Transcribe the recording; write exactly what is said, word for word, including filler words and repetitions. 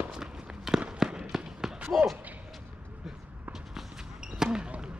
Go.